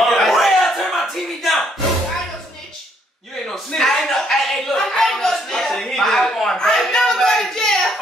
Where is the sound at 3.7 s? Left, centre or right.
Centre.